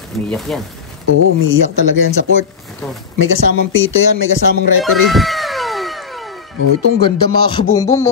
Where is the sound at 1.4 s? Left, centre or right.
Left.